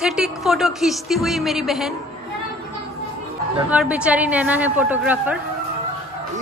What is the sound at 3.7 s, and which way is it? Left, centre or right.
A woman's voice, centre.